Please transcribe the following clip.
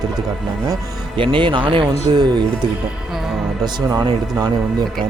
எடுத்து காட்டினாங்க. என்னையே நானே வந்து எடுத்துக்கிட்டேன். ட்ரெஸ்ஸை நானே எடுத்து நானே வந்து என்.